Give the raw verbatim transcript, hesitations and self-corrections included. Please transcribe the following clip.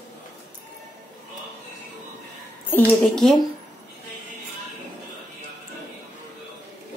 ये देखिए।